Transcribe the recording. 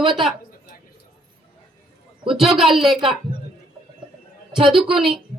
యువత ఉద్యోగాలు లేక చదువుకుని.